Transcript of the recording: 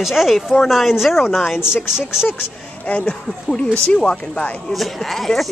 Is A4909666. And who do you see walking by? You know, there.